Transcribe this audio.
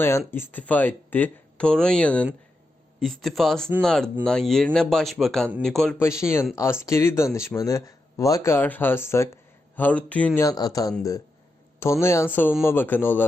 Tonoyan istifa etti. Tonoyan'ın istifasının ardından yerine Başbakan Nikol Paşinyan'ın askeri danışmanı Vagharshak Harutyunyan atandı. Tonoyan Savunma Bakanı olarak.